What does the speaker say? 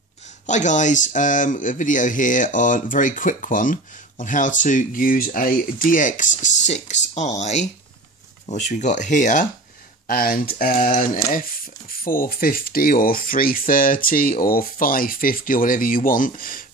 Hi guys, a video here on a very quick one on how to use a DX6i, which we got here, and an F450 or 330 or 550 or whatever you want.